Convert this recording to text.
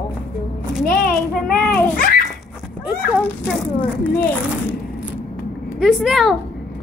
Nee, bij mij. Ik koos ervoor. Nee. Doe snel.